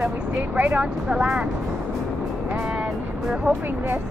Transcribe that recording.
And we stayed right onto the land. And we're hoping this